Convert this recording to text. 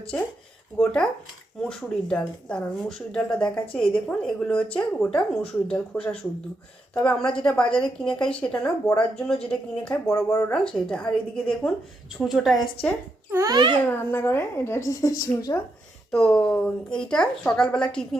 হচ্ছে গোটা মুসুরির ডাল। দাঁড়ান, মুসুরির ডালটা দেখাচ্ছি। এই দেখুন, এগুলো হচ্ছে গোটা মুসুরির ডাল, খোসা শুদ্ধ। তবে আমরা যেটা বাজারে কিনে খাই সেটা না, বড়ার জন্য যেটা কিনে খাই বড় বড় ডাল সেটা। আর এদিকে দেখুন ছুঁচোটা এসছে, এই যে রান্নাঘরে, এটা হচ্ছে ছুঁচো। তো এইটা সকালবেলা টিফিন।